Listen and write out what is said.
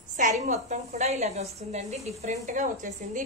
శారీ మొత్తం కూడా ఇలాగ వస్తుందండి, డిఫరెంట్ గా వచ్చేసింది.